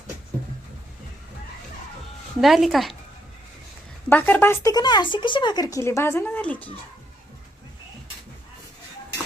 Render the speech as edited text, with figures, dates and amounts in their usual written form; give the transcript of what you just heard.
झाली का भाकर? भाजते का नाही? अशी कशी भाकर केली? भाजना झाली की.